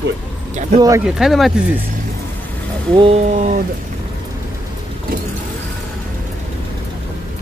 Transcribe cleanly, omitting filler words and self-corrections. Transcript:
Gap yo'q aka, qani Matizingiz? O.